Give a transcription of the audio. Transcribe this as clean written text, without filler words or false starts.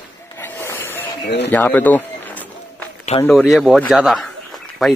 यहाँ पे तो ठंड हो रही है बहुत ज़्यादा भाई।